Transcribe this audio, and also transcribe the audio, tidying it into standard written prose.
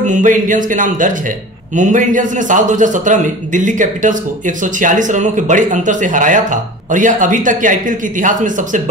Mumbai Indians के नाम दर्ज है। मुंबई इंडियंस ने साल 2017 में दिल्ली कैपिटल्स को 146 रनों के बड़े अंतर से हराया था और यह अभी तक के आईपीएल के इतिहास में सबसे